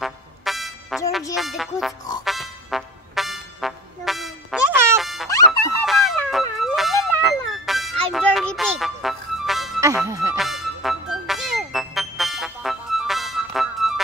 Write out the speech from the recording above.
Georgie is the good. I'm Georgie Pig.